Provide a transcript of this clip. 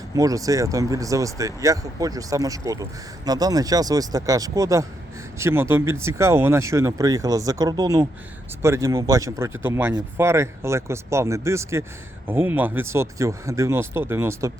Можу цей автомобіль завести. Я хочу саме Шкоду. На даний час ось така Шкода. Чим автомобіль цікавий, вона щойно приїхала з-за кордону. Спереді ми бачимо протитуманні фари, легкосплавні диски, гума відсотків 90-95.